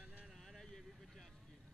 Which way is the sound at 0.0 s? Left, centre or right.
Right.